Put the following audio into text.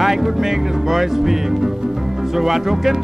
I could make this boy speak. So I took him.